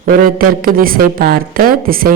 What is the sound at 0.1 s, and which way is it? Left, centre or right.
A woman's voice, right.